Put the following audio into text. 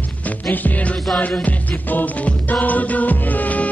Encher os olhos deste povo todo.